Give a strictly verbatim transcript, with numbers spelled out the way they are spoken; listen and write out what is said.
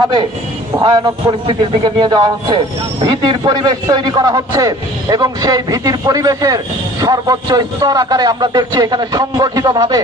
ভয়ানক পরিস্থিতির দিকে নিয়ে যাওয়া হচ্ছে, ভীতির পরিবেশ তৈরি করা হচ্ছে এবং সেই ভীতির পরিবেশের সর্বোচ্চ স্তর আকারে আমরা দেখছি এখানে সংগঠিতভাবে।